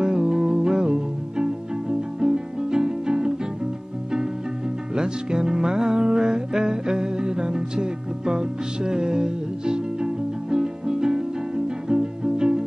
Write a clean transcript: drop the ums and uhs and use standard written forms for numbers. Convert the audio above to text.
Let's get married and tick the boxes.